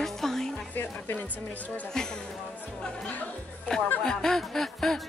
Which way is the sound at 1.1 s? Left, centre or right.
Left.